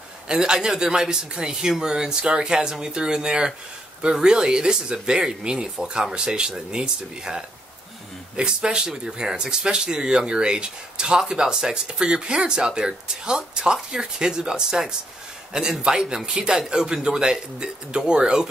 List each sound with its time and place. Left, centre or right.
0.3 s speech: centre